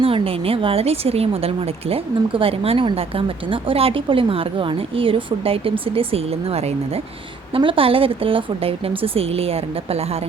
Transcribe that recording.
അതുകൊണ്ട് തന്നെ വളരെ ചെറിയ മുതൽ മുടക്കിൽ നമുക്ക് വരുമാനം ഉണ്ടാക്കാൻ പറ്റുന്ന ഒരു അടിപൊളി മാർഗ്ഗമാണ് ഈ ഒരു ഫുഡ് ഐറ്റംസിന്റെ സെയിൽ എന്ന് പറയുന്നത്. നമ്മൾ പലതരത്തിലുള്ള food items sale ചെയ്യാറുണ്ട്. പലഹാരങ്ങൾ.